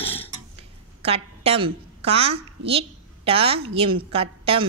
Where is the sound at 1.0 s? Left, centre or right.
Centre.